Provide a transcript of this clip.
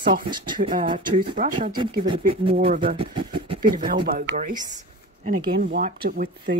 Soft toothbrush. I did give it a bit more of a bit of elbow grease, and again wiped it with the